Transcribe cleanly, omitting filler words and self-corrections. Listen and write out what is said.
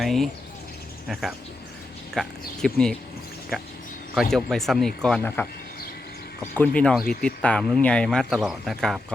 นะครับ กะคลิปนี้ กะ ก็จบไว้ซ้ำนี้ก่อนนะครับ ขอบคุณพี่น้องที่ติดตามลุงใหญ่มาตลอดนะครับ